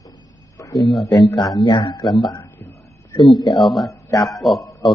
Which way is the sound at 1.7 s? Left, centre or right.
Left.